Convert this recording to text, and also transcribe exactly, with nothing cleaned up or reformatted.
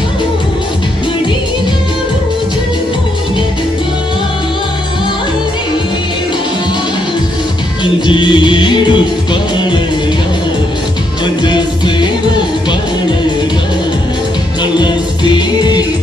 இஞ்சிடுப்பழகா மஞ்ச சேர பழகா கள்ள.